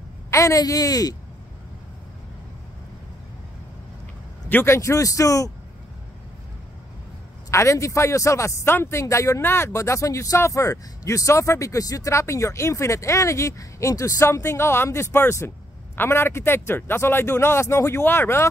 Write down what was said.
Energy. You can choose to identify yourself as something that you're not, but that's when you suffer. You suffer because you're trapping your infinite energy into something. Oh, I'm this person. I'm an architect. That's all I do. No, that's not who you are, bro.